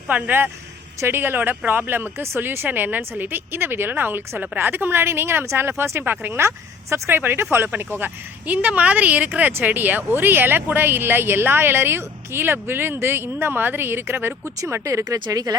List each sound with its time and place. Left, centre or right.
0.1 s speech: right